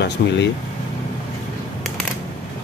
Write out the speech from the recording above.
Mili.